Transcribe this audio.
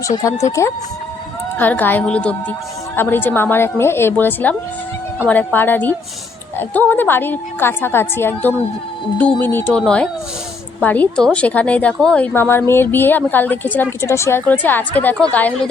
সেখান থেকে আর গায়ে হলুদ অবধি। আমার এই যে মামার এক মেয়ে, বলেছিলাম আমার এক পাড়ারই, একদম আমাদের বাড়ির কাছাকাছি, একদম 2 মিনিটও নয় বাড়ি। তো সেখানেই দেখো এই মামার মেয়ের বিয়ে আমি কাল দেখেছিলাম, কিছুটা শেয়ার করেছি। আজকে দেখো গায়ে হলুদ।